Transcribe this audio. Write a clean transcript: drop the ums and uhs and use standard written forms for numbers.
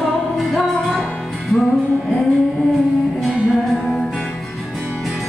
Hold on forever.